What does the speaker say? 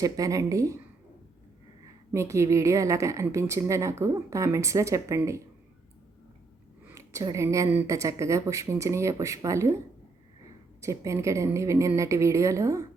చెప్పానండి. మీకు ఈ వీడియో ఎలా అనిపించిందో నాకు కామెంట్స్లో చెప్పండి. చూడండి ఎంత చక్కగా పుష్పించినాయి పుష్పాలు. చెప్పాను కదండి నిన్నటి వీడియోలో.